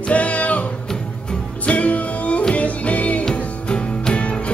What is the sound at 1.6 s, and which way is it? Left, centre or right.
Music, left.